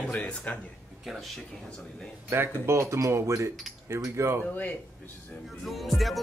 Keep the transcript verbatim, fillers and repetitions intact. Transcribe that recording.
Nombre es Kanye. You cannot shake hands on the land. Back to Baltimore with it. Here we go. Do it. Bitches M B.